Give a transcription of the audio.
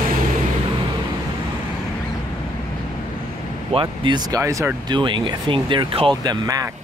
What these guys are doing, I think they're called the Mac.